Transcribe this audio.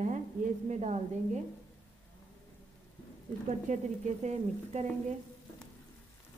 है, ये इसमें डाल देंगे। इसको अच्छे तरीके से मिक्स करेंगे।